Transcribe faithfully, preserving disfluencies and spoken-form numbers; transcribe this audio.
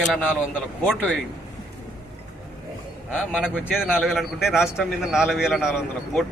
వేల నాలుగు వందల కోట్లు అయింది. ఆ, మనకు వచ్చేది నాలుగు వేలు అనుకుంటే రాష్ట్రం మీద నాలుగు వేల నాలుగు వందల కోట్లు.